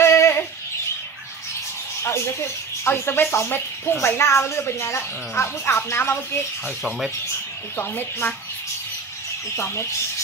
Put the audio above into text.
เอาอีกสักเม็ด2 เม็ดพุ่งไปหน้าไม่รู้จะเป็นไงแล้วอ่ะเพิ่งอาบน้ำมาเมื่อกี้ ให้2 เม็ด อีก2 เม็ดมา อีก2 เม็ด